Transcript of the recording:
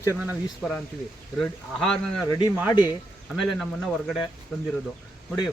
ನಾವು ಈಶ್ವರ ಅಂತೀವಿ. ಆಹಾರನ ರೆಡಿ ಮಾಡಿ ಆಮೇಲೆ ನಮ್ಮನ್ನು ಹೊರಗಡೆ ತಂದಿರೋದು ನೋಡಿ.